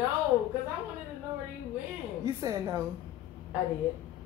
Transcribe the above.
No, because I wanted to know where you went. You said no. I did.